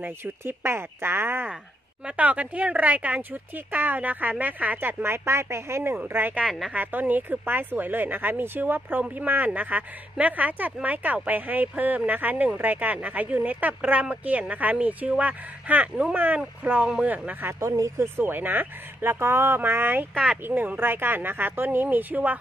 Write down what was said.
ในชุดที่ 8 จ้า มาต่อกันที่รายการชุดที่ 9 นะคะ แม่ค้าจัดไม้ป้ายไปให้ 1 รายการนะคะ ต้นนี้คือป้ายสวยเลยนะคะ มีชื่อว่าพรหมพิมานนะคะ แม่ค้าจัดไม้เก่าไปให้เพิ่มนะคะ 1 รายการนะคะ อยู่ในตับรามเกียรติ์นะคะ มีชื่อว่าหนุมานคลองเมืองนะคะ ต้นนี้คือสวยนะ แล้วก็ไม้กาบอีก 1 รายการนะคะ ต้นนี้มีชื่อว่า